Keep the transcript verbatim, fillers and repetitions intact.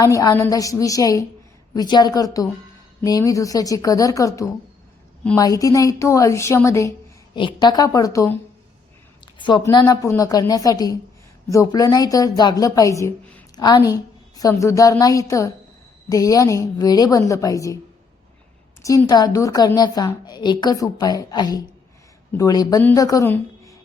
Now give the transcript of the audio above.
आणि आनंदाविषयी विचार करतो, नेहमी दुसऱ्याची कदर करतो. माहिती नाही तो आयुष्यामध्ये एकटा का पडतो. स्वप्नांना पूर्ण करण्यासाठी झोपलं नाही तर जागलं पाहिजे आणि समजूतदार नाही तर ध्येयाने वेडे बनलं पाहिजे. चिंता दूर करण्याचा एकच उपाय आहे, डोळे बंद करून.